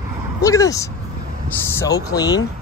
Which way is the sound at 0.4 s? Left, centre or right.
Centre.